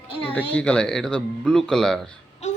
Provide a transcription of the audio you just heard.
এটা কি কালার? এটা তো ব্লু কালার।